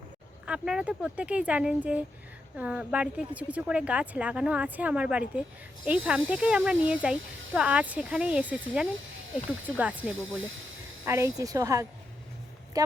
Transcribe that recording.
আপনারা তো প্রত্যেকেই জানেন যে বাড়িতে কিছু কিছু করে গাছ লাগানো আছে আমার বাড়িতে, এই ফার্ম থেকেই আমরা নিয়ে যাই। তো আজ সেখানেই এসেছি জানেন, একটু কিছু গাছ নেব বলে। আর এই যে সোহাগ।